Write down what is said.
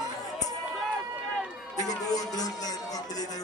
Big up our bloodline family.